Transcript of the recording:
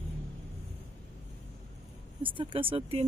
Esta casa tiene